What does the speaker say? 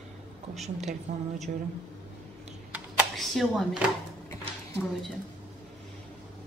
Qoşum telefonuma görüm. Xiaomi вроде.